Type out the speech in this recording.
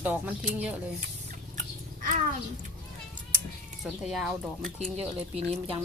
ดอกมันทิ้งเยอะเลย สนธยาเอาดอกมันทิ้งเยอะเลยปีนี้มันยัง